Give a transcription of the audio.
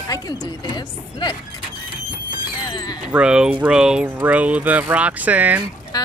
I can do this. Look. Row, row, row the Roxanne.